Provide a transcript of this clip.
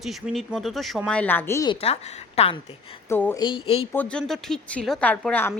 25 minute মতো তো সময় লাগেই এটা টানতে। তো এই পর্যন্ত ঠিক ছিল। তারপরে আমি